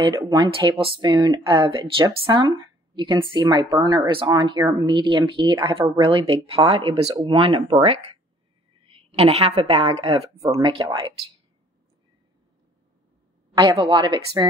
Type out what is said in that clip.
1 tablespoon of gypsum. You can see my burner is on here, medium heat. I have a really big pot. It was 1 brick and a half a bag of vermiculite. I have a lot of experience.